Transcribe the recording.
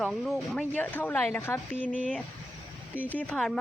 2 ลูกไม่เยอะเท่าไหร่นะคะ ปีนี้ ปีที่ผ่านมา